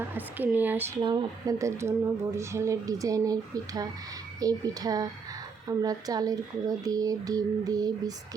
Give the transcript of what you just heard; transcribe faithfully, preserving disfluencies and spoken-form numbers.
আজকে নিয়ে আসলাম আপনাদের জন্য বরিশালের ডিজাইনের পিঠা। এই পিঠা আমরা চালের গুঁড়ো দিয়ে, ডিম দিয়ে, বিস্কিট।